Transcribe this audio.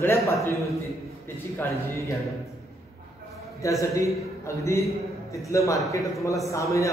सगळ्या पातळीवरती त्याची काळजी घ्यावी. त्यासाठी अगदी तिथलं मार्केट तुम्हाला 6 महिने.